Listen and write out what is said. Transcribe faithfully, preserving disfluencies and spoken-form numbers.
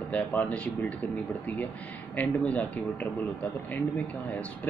पड़ता है, partnership build करनी पड़ती है, एंड में जाके वो ट्रबल होता है। पर एंड में क्या है, स्ट्रेस।